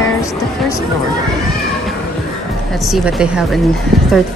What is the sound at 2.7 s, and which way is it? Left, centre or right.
A woman's voice, centre.